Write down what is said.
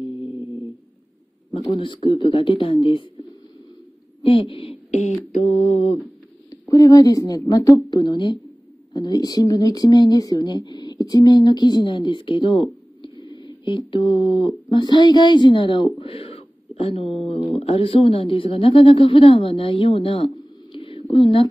このスクープが出たんです。で、これはですね、トップのね、新聞の一面ですよね。一面の記事なんですけど、災害時なら、あるそうなんですが、なかなか普段はないような、この中